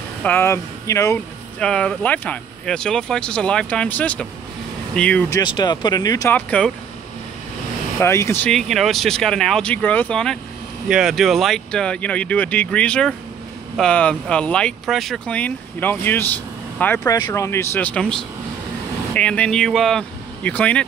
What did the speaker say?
You know, lifetime. Yeah, Silaflex is a lifetime system. You just put a new top coat. You can see, you know, it's just got an algae growth on it. Yeah, do a light, you know, you do a degreaser, a light pressure clean. You don't use high pressure on these systems. And then you clean it.